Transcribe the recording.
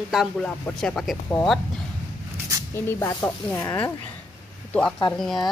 Tambulampot saya pakai pot. Ini batoknya, itu akarnya.